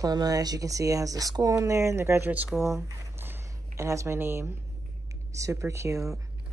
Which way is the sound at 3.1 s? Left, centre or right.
Right.